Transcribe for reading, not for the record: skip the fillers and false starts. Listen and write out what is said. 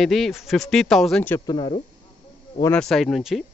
ఇది 50,000 చెప్తున్నారు owner side నుంచి.